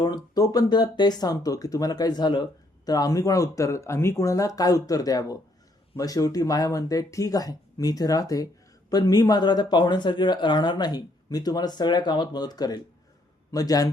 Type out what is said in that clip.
तो पण तिला तेच सांगतो की तुम्हाला काही झालं तर आम्ही कोणाला काय उत्तर द्यावं. मग शेवटी माया म्हणते, ठीक आहे, मी इथे राहते, पण मी मात्र आता पाहुण्यांसारखी राहणार नाही, मी तुम्हाला सगळ्या कामात मदत करेल. मग.